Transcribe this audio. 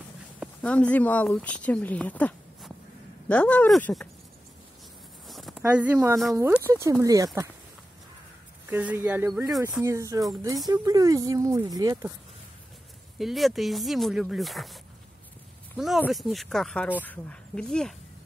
Нам зима лучше, чем лето. Да, Лаврушек? А зима нам лучше, чем лето? Скажи, я люблю снежок. Да люблю и зиму, и лето. И лето, и зиму люблю. Много снежка хорошего. Где?